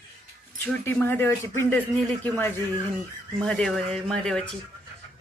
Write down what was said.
छोटी महादेवाची पिंडच नेली की माझी ह्यांनी, महादेवाची.